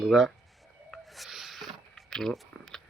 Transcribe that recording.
বন্ধুরা।